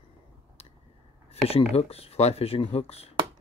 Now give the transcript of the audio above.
Fishing hooks, fly fishing hooks.